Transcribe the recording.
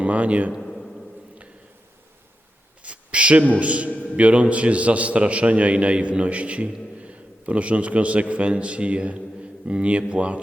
Przymus, biorąc je z zastraszenia i naiwności, ponosząc konsekwencje, nie płacze.